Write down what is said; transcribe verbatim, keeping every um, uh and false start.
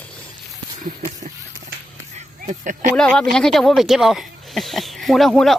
หูแล้วว่าเป็นหยังเขาเจ้าบ่ไปเก็บเอา หูแล้วหูแล้ว